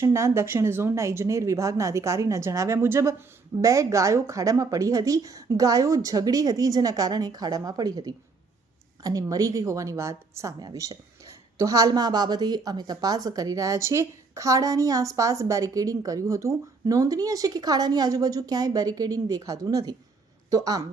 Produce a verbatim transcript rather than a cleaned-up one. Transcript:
દક્ષિણ ઝોનના ઇજનેર વિભાગના અધિકારીના જણાવ્યા મુજબ બે ગાયો ખાડામાં પડી હતી. ગાયો ઝઘડી હતી, જેના કારણે ખાડામાં પડી હતી અને મરી ગઈ હોવાની વાત સામે આવી છે. તો હાલમાં આ બાબતે અમે તપાસ કરી રહ્યા છીએ. ખાડાની આસપાસ બેરિકેડિંગ કર્યું હતું. નોંધનીય છે કે ખાડાની આજુબાજુ ક્યાંય બેરિકેડિંગ દેખાતું નથી. તો આમ.